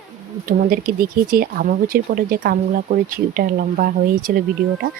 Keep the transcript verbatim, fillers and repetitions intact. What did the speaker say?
তোমাদেরকে দেখিয়েছি আমাবুচির পরে যে কামগুলা করেছি, ওটা লম্বা হয়েছিল ভিডিওটা।